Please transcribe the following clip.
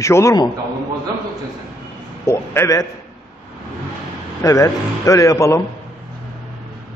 Bir şey olur mu? Davlumbazdan mı sokacaksın sen? O, evet. Evet. Öyle yapalım.